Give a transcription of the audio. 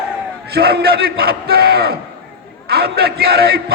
সংগ্রামী পাবনা, আমরা কি আর এই